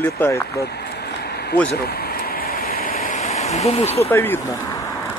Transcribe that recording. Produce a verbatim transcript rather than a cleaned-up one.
Летает над озером. Думаю, что-то видно.